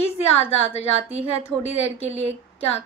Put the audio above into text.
याद आ जाती है थोड़ी देर के लिए। क्या।